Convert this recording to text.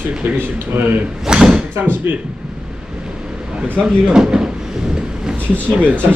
120톤. 네. 131. 131이야 뭐야? 70에.